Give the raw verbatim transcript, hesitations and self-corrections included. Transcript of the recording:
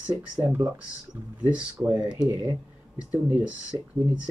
Six then blocks this square here. We still need a six. We need six.